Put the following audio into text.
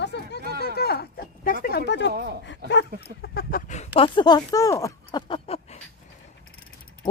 왔어, 까, 까, 까, 까. 낚싯대가 안 빠져. 왔어, 왔어.